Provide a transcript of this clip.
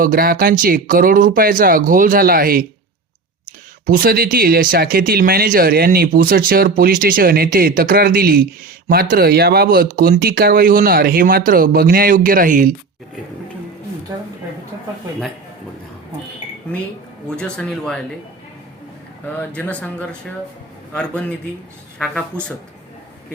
ग्राहकांचे करोडो रुपयाचा घोळ झाला आहे. पुसद येथील शाखेतील मॅनेजर यांनी पुसद शहर पोलीस स्टेशन येथे तक्रार दिली. मात्र याबाबत कोणती कारवाई होणार हे मात्र बघण्यायोग्य राहील. एक मिनिट. नाही, बोल. मी ओजस अनिल वायले, जनसंघर्ष अर्बन निधी शाखा पुसद.